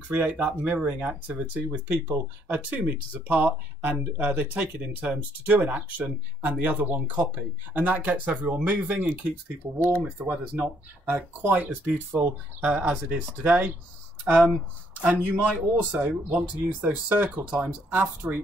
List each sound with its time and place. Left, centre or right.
0.1 s speech: right
15.0 s a man's voice: centre